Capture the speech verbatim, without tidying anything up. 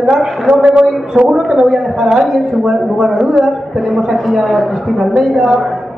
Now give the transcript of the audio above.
No me voy, seguro que me voy a dejar a alguien, sin lugar a dudas. Tenemos aquí a Cristina Almeida,